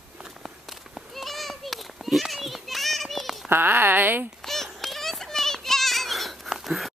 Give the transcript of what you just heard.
Daddy, Daddy, Daddy. Hi. Here's my daddy.